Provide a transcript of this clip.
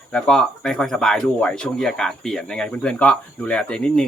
แล้วก็ไม่ค่อยสบายด้วยช่วงที่อากาศเปลี่ยนยังไงเพื่อนๆก็ดูแลตัวเองนิดนึง